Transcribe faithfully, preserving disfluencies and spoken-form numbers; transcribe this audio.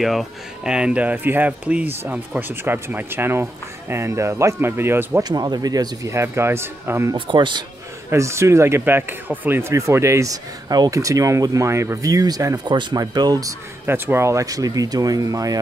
And uh, if you have, please, um, of course, subscribe to my channel and uh, like my videos. Watch my other videos if you have, guys. Um, of course, as soon as I get back, hopefully in three, four days, I will continue on with my reviews and, of course, my builds. That's where I'll actually be doing my uh,